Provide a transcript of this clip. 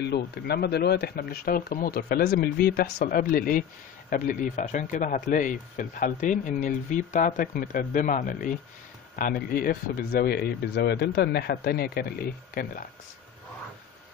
Load. إنما دلوقتي إحنا بنشتغل كموتور، فلازم ال V تحصل قبل الايه؟ قبل ال E. فعشان كده هتلاقي في الحالتين ان ال V بتاعتك متقدمة عن الايه؟ عن ال EF بالزاوية إيه؟ بالزاوية دلتا. الناحية التانية كان الايه؟ كان العكس.